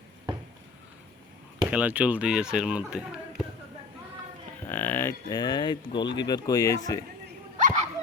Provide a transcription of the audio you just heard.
খেলা চলতেই আছে এর মধ্যে। এই গোলকিপার কই আইছে?